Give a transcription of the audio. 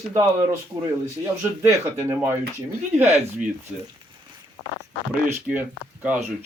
Сідали, розкурилися, я вже дихати не маю чим. Ідіть геть звідси. Опришки кажуть.